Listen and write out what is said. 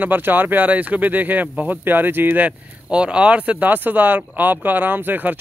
Number 4 पे आ रहा है, इसको भी देखें, बहुत प्यारी चीज़ है और 8 से 10 हज़ार आपका आराम से खर्च।